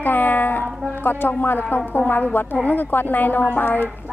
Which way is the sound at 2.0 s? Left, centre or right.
Left.